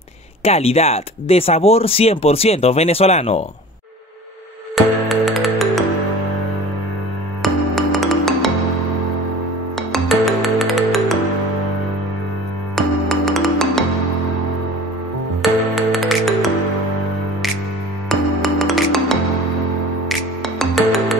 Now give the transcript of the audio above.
Calidad de sabor 100% venezolano.